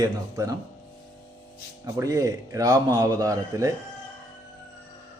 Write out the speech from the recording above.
நர்த்தனம். அப்படியே ராம அவதாரத்திலே.